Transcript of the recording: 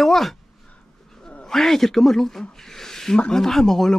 Quá. Quá dịch cả mình luôn. Mặt nó mồ hôi luôn.